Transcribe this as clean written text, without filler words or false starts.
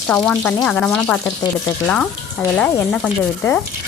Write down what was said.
Stove on பண்ணி அகலமான பாத்திரத்தை எடுத்துக்கலாம். அதில் எண்ணெய் கொஞ்சம் விட்டு.